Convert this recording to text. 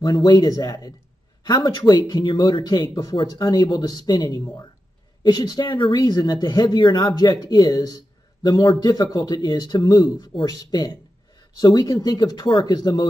When weight is added. How much weight can your motor take before it's unable to spin anymore? It should stand to reason that the heavier an object is, the more difficult it is to move or spin. So we can think of torque as the motor.